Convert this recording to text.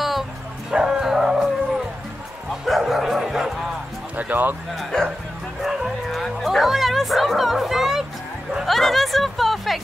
A dog. Oh, that was so perfect. Oh, that was so perfect.